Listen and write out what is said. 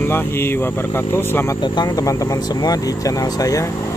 Warahmatullahi wabarakatuh. Selamat datang teman-teman semua di channel saya.